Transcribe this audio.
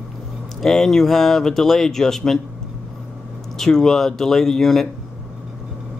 And you have a delay adjustment to delay the unit.